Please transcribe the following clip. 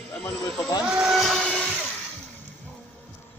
Einmal nochmal vorbei.